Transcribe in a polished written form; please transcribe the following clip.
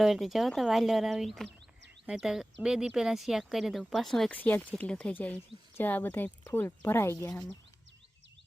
જો તો વાયલર આવી હતી. હવે તો 2 દી પહેલાં શિયાક કરીને તો પાછું એક શિયાક જેટલું થઈ જાય છે. જો આ બધા ફૂલ ભરાઈ ગયા આમાં.